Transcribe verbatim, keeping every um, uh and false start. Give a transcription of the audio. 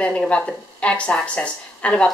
Bending about the x-axis and about